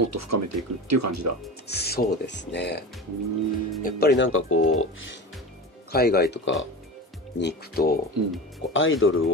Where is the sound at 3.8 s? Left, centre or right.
Left.